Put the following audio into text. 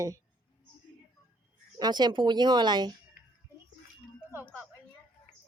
เอาแชมพูยี่ห้ออะไร ผสมกับอันเนี้ย